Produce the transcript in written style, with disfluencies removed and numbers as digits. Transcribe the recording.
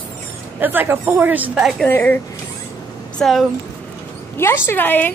It's like a forest back there. So, yesterday,